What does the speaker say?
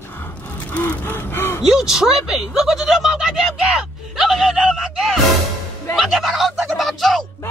You tripping. Look what you did to my goddamn gift. Look what you did to my gift. My gift, I was thinking about you.